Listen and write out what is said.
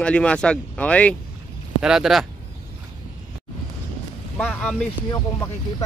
Alimasag. Okay? Tara, tara. Ma-amaze nyo kung makikita.